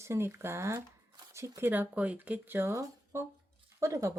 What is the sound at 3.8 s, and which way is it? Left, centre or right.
Speech, right.